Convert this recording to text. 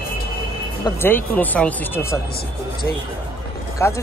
আমরা যেই কোনো sound system servicing করি, যেই কোনো কাজের।